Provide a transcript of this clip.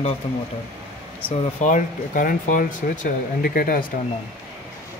Off the motor. So the current fault switch indicator has turned on.